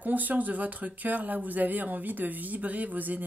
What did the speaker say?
Conscience de votre cœur, là où vous avez envie de vibrer vos énergies.